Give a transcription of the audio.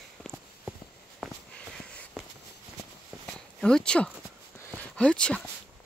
Goed zo. Goed zo.